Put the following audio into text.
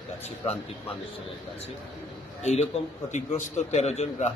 কাছে, প্রান্তিক মানুষজনের কাছে। এইরকম ক্ষতিগ্রস্ত 13 জন গ্রাহক।